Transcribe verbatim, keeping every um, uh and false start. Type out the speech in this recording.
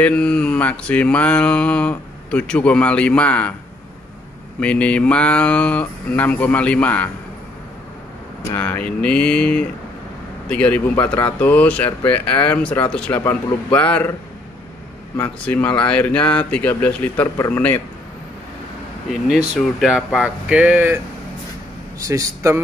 Maksimal tujuh koma lima, minimal enam koma lima. Nah, ini tiga ribu empat ratus R P M, seratus delapan puluh bar, maksimal airnya tiga belas liter per menit. Ini sudah pakai sistem.